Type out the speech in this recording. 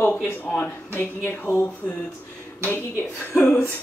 Focus on making it whole foods, making it foods.